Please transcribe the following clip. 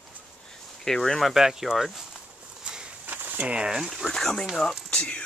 Okay, we're in my backyard, and we're coming up to